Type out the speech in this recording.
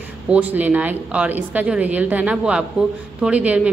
पोंछ लेना है। और इसका जो रिजल्ट है ना वो आपको थोड़ी देर में।